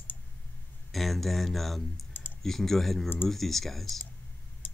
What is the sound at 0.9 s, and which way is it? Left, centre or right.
Speech, centre.